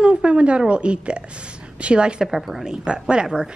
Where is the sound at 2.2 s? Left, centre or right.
Centre.